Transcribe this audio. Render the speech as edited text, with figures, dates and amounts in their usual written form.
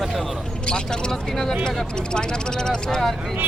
বাচ্চাগুলো 3000 টাকা পিস। পাইনাপেলের আছে আর গ্রিন।